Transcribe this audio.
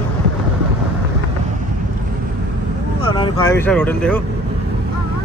नानी 5 star hotel थियो।